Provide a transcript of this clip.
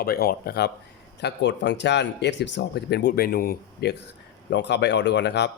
BIOS นะครับ ถ้ากดฟังก์ชัน F12 ก็จะเป็น boot menu เดี๋ยว ลองเข้า BIOS ดูก่อนนะครับ